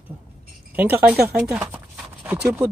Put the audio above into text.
Kain ka, kain ka, kain ka. It's your food.